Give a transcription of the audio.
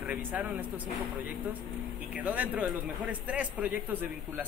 Revisaron estos 5 proyectos y quedó dentro de los mejores 3 proyectos de vinculación.